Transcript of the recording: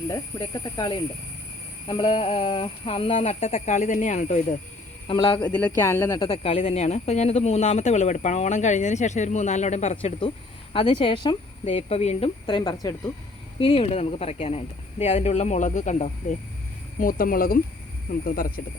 ഇവിടെയൊക്കെ തക്കാളിയുണ്ട്. നമ്മൾ അന്ന് നട്ട തക്കാളി തന്നെയാണ് കേട്ടോ ഇത്. നമ്മൾ ആ ഇതിൽ ക്യാനിൽ നട്ട തക്കാളി തന്നെയാണ്. അപ്പോൾ ഞാനിത് മൂന്നാമത്തെ വിളവെടുപ്പാണ്. ഓണം കഴിഞ്ഞതിന് ശേഷം ഒരു മൂന്നാലിനോടെയും പറിച്ചെടുത്തു. അതിനുശേഷം ദേ ഇപ്പോൾ വീണ്ടും ഇത്രയും പറിച്ചെടുത്തു. ഇനിയുണ്ട് നമുക്ക് പറിക്കാനായിട്ട്. ദേ അതിന്റെ ഉള്ള മുളക് കണ്ടോ, ദേ മൂത്ത മുളകും നമുക്ക് പറിച്ചെടുക്കാം.